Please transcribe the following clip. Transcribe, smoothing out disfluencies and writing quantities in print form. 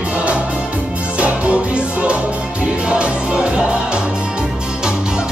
Svako misto ima svoj dan.